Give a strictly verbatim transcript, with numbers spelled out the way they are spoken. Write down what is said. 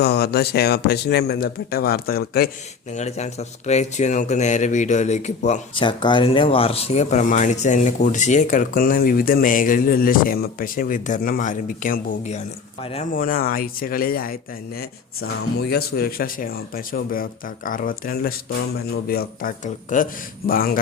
സ്വാഗതം. ക്ഷേമ പെൻഷനുമായി ബന്ധപ്പെട്ട വാർത്തകൾക്ക് നിങ്ങളുടെ ചാനൽ സബ്സ്ക്രൈബ് ചെയ്ത് നമുക്ക് നേരെ വീഡിയോയിലേക്ക് പോകാം. സർക്കാരിന്റെ വാർഷിക പ്രമാണിച്ച് തന്നെ കുടിശ്ശിക കിടക്കുന്ന വിവിധ മേഖലയിലുള്ള ക്ഷേമ പെൻഷൻ വിതരണം ആരംഭിക്കാൻ പോവുകയാണ്. വരാൻ പോകുന്ന ആഴ്ചകളിലായി തന്നെ സാമൂഹിക സുരക്ഷാ ക്ഷേമ പെൻഷൻ ഉപയോക്താക്കൾ അറുപത്തിരണ്ട് ലക്ഷത്തോളം വരുന്ന ഉപയോക്താക്കൾക്ക് ബാങ്ക്.